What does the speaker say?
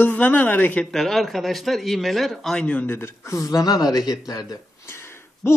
Hızlanan hareketler arkadaşlar, ivmeler aynı yöndedir. Hızlanan hareketlerde. Bu